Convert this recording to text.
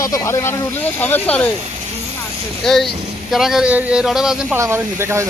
অত ভারী মানুষ উঠলে তো সমস্যা রে। এই কেরাঙ্গের এই রডে বাজিন পাড়া মারেনি, বেকার হয়ে।